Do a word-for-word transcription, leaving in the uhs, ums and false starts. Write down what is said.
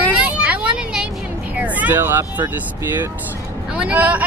I want to name him Perry. Still up for dispute. I want to uh,